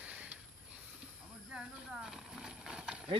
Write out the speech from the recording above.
এই।